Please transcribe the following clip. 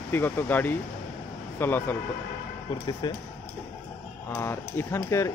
ব্যক্তিগত গাড়ি চলাচল করতেছে। আর এখানকার